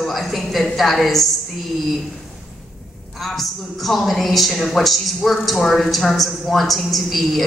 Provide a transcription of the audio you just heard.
I think that that is the absolute culmination of what she's worked toward in terms of wanting to be a